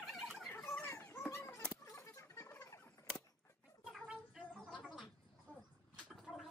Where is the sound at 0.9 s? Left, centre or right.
Left.